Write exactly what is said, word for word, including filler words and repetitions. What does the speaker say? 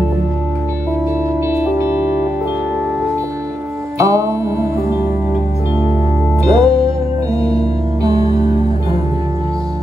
Are blurring my eyes.